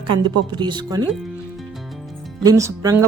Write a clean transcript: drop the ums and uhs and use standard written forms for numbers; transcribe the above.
కందిపప్పు తీసుకొని దీన్ని శుభ్రంగా